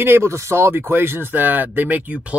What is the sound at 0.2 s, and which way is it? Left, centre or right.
Speech, right.